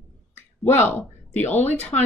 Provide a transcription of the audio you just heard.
Well, the only time